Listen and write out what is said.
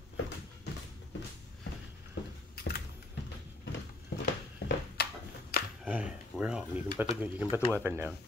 All right, we're home. You can put the weapon down.